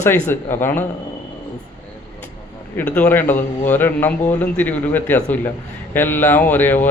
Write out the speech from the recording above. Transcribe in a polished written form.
Size, അതാണ് എടുത്തു പറയേണ്ടത്. ഒരെണ്ണം പോലും തിരിവിൽ വ്യത്യാസമില്ല, എല്ലാം ഒരേപോലെ.